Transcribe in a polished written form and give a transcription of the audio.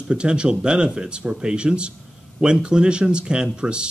Potential benefits for patients when clinicians can